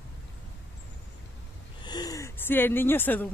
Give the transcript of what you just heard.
Sí, el niño se durmió.